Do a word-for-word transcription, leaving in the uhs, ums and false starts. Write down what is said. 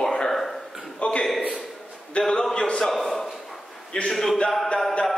Or her. Okay, develop yourself. You should do that, that, that.